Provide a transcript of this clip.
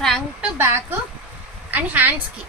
Front, back and hands కి.